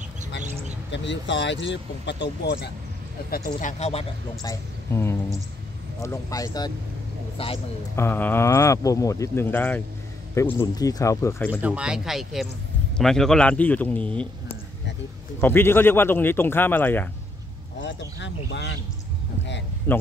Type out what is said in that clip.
มันจะมีซอยที่ตรงประตูโบสถ์อ่ะประตูทางเข้าวัดอะลงไป พอลงไปก็อยู่ซ้ายมือ โปรโมทนิดนึงได้ ไปอุดหนุนพี่เขาเผื่อใครมาดู หน่อไม้ไข่เค็ม ทำไมแล้วก็ร้านพี่อยู่ตรงนี้ แต่ที่ ของพี่ที่เขาเรียกว่าตรงนี้ตรงข้ามอะไรอ่ะ อ๋อตรงข้ามหมู่บ้านหนองแหน หนอง